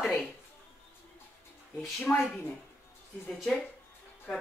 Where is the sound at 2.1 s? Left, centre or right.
Left.